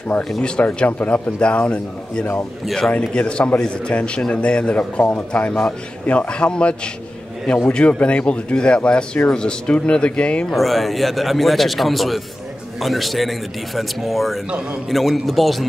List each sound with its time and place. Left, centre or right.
0.7 s speech: left
1.4 s a man's voice: left
2.6 s speech: centre
3.0 s a man's voice: centre
10.5 s speech: centre